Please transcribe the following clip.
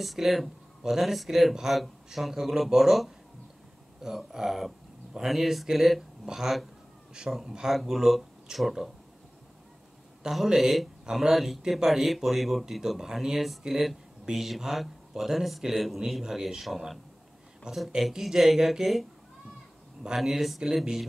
স্কেলের প্রধান স্কেলের ভাগ সংখ্যাগুলো বড়, ভার্নিয়ার স্কেলের ভাগগুলো ছোট। তাহলে আমরা লিখতে পারি পরিবর্তিত ভার্নিয়ার স্কেলের 20 ভাগ প্রধান স্কেলের 19 ভাগের সমান। অর্থাৎ একই জায়গাকে ভার্নিয়ার স্কেলের 20।